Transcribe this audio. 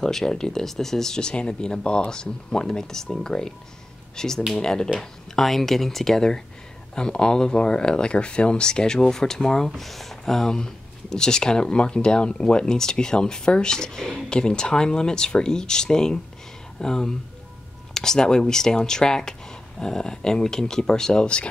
Told she how to do this. This is just Hannah being a boss and wanting to make this thing great. She's the main editor. I'm getting together all of our our film schedule for tomorrow. Just kind of marking down what needs to be filmed first, giving time limits for each thing, so that way we stay on track and we can keep ourselves.